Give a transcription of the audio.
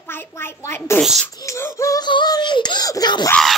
White, white, white.